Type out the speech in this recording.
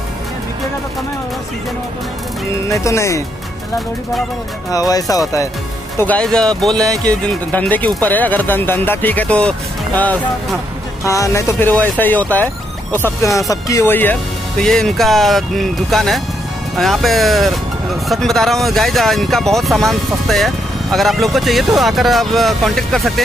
बिकेगा तो कम है और सीजन हो तो नहीं। नहीं तो नहीं। चला लोड़ी बराबर हो जाता। हाँ, वो ऐसा होता है। तो गाइज बोल रहे हैं कि धंधे के ऊपर है, अगर धंधा ठीक है तो हाँ, नहीं तो फिर वो ऐसा ही होता है। वो सबकी वही है। तो ये इनका दुकान है यहाँ पे। सच में बता रहा हूँ गाइज, इनका बहुत सामान सस्ता है। अगर आप लोग को चाहिए तो आकर आप कांटेक्ट कर सकते हैं।